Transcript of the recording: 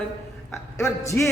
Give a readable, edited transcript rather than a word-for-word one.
এবার যে।